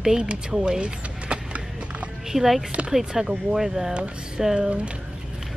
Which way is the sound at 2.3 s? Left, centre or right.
Centre.